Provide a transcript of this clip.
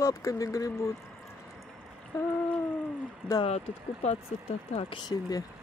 Лапками гребут. Да, тут купаться-то так себе.